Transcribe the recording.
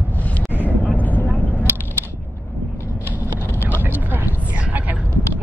Not impressed. Okay.